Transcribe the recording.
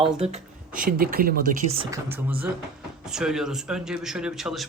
Aldık. Şimdi klimadaki sıkıntımızı söylüyoruz. Önce bir şöyle bir çalışma.